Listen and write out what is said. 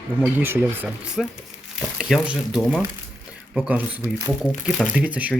В моїй, що я взяв. Все. Так, я вже вдома. Покажу свої покупки. Так, дивіться, що